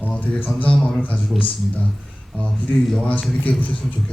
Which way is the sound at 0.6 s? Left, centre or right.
Left.